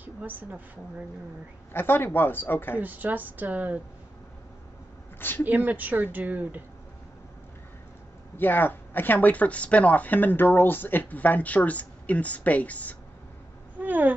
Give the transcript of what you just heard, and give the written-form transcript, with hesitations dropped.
He wasn't a foreigner. I thought he was. Okay. He was just a immature dude. Yeah, I can't wait for the spin-off, him and Durrell's Adventures in Space.